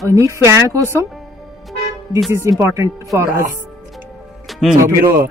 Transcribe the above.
నీ fan కోసం this is important for us. So మీరు.